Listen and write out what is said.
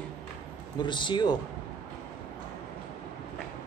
Mauricio.